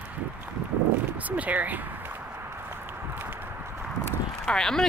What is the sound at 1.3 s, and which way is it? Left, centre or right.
Speech, right.